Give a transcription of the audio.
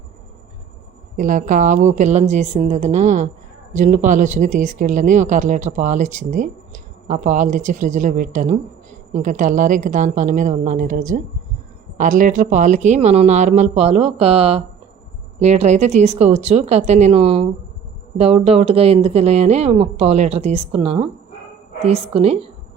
ఇలా కావు పిల్లని చేసింది వదిన, జున్ను పాలు వచ్చింది తీసుకెళ్ళని ఒక అర లీటర్ పాలు ఇచ్చింది. ఆ పాలు తెచ్చి ఫ్రిడ్జ్లో పెట్టాను. ఇంకా తెల్లారి ఇంకా దాని పని మీద ఉన్నాను ఈరోజు. అర లీటర్ పాలకి మనం నార్మల్ పాలు ఒక లీటర్ అయితే తీసుకోవచ్చు. కాకపోతే నేను డౌట్గా ఎందుకులే అని ముప్పావు లీటర్ తీసుకున్నాను. తీసుకుని.